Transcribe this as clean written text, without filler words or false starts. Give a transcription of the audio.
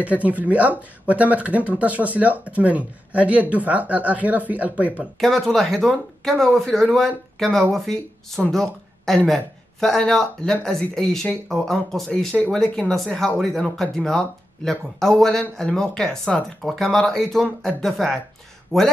30% وتم تقديم 18.80. هذه الدفعة الأخيرة في البايبال. كما تلاحظون، كما هو في العنوان كما هو في صندوق المال، فأنا لم أزد أي شيء أو أنقص أي شيء، ولكن نصيحة أريد أن أقدمها لكم. أولا، الموقع صادق، وكما رأيتم الدفعات.